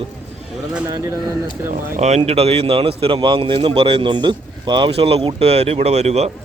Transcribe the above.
ആൻറ്റിയുടെ കയ്യിൽ നിന്നാണ് സ്ഥിരം വാങ്ങുന്നതെന്നും പറയുന്നുണ്ട്. അപ്പോൾ ആവശ്യമുള്ള കൂട്ടുകാർ ഇവിടെ വരിക.